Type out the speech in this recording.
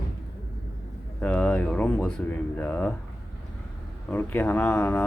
자, 요런 모습입니다. 이렇게 하나하나.